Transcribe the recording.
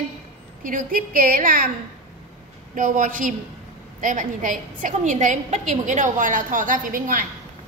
Thì được thiết kế làm đầu vòi chìm. Đây bạn nhìn thấy, sẽ không nhìn thấy bất kỳ một cái đầu vòi nào thò ra phía bên ngoài.